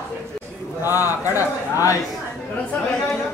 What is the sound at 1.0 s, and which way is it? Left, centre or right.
A man's voice, left.